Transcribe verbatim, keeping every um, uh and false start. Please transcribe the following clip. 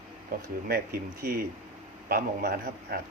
ก็คือแม่พิมพ์ที่ ปั๊มออกมานะครับอาจ